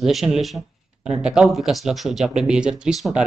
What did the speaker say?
Suggestion લેશે અને ટકાઉ વિકાસ લક્ષ્યો જે આપણે 2030નો ટાર્ગેટ.